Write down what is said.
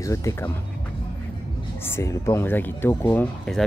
Ezotekama. Se lopango eza kitoko, eza.